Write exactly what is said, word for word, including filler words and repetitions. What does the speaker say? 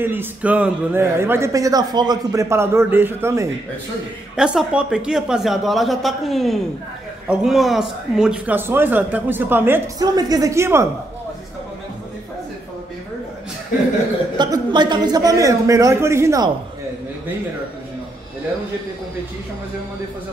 Beliscando, né? Aí vai depender da folga que o preparador deixa também. É isso aí. Essa Pop aqui, rapaziada, ela já tá com algumas modificações, ela tá com escapamento. Que escapamento que é esse aqui, mano? Esse escapamento eu mandei fazer, falar bem a verdade. Tá com, mas tá com escapamento, melhor que o original. É, bem melhor que o original. Ele era um G P Competition, mas eu mandei fazer.